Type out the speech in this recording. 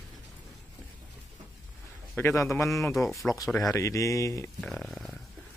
Oke teman-teman, untuk vlog sore hari ini.